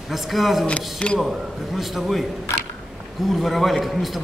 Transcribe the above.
Рассказывай все, как мы с тобой кур воровали, как мы с тобой.